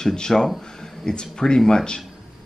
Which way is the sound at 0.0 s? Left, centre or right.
Centre.